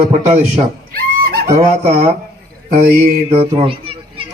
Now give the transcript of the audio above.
పట్టాలు ఇచ్చాం. తర్వాత ఈ.